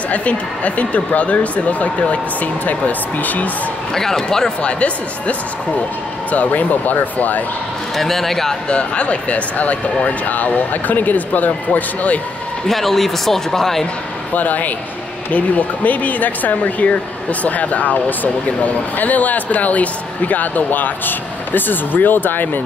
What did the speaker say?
I think they're brothers. They look like they're like the same type of species. I got a butterfly. This is cool. It's a rainbow butterfly. And then I got the, I like this. I like the orange owl. I couldn't get his brother, unfortunately. We had to leave a soldier behind. But hey, maybe next time we're here, we'll still have the owl, so we'll get another one. And then last but not least, we got the watch. This is real diamond.